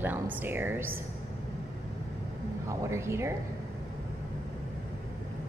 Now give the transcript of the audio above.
Downstairs, hot water heater.